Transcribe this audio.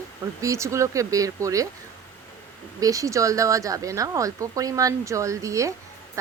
ওর বীজগুলোকে বের করে, বেশি জল দেওয়া যাবে না, অল্প পরিমাণ জল দিয়ে।